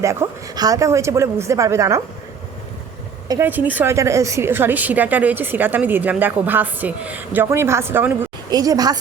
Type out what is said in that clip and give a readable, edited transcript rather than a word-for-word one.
দেখো হালকা হয়েছে বলে বুঝতে পারবে। দাঁড়াও, এখানে চিনির সরাইটা, সরি শিরাটা রয়েছে, শিরাটা আমি দিয়ে দিলাম। দেখো ভাসছে, যখনই ভাসছে তখনই এই যে ভাসছে।